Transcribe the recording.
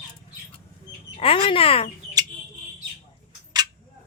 এ ময়না।